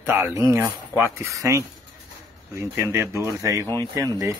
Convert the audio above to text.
Talinha, 4,100. Os entendedores aí vão entender.